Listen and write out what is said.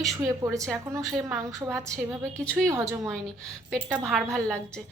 শুয়ে পড়েছি, এখনও সেই মাংস ভাত সেভাবে কিছুই হজম হয়নি, পেটটা ভার ভার লাগছে।